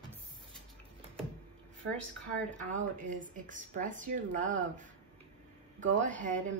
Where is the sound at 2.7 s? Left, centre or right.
Right.